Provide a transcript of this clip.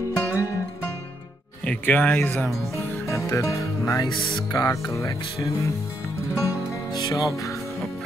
Hey guys, I'm at the nice car collection shop.